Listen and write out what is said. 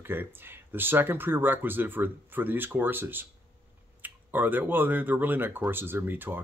Okay. The second prerequisite for these courses are that, well, they're really not courses, they're me talking.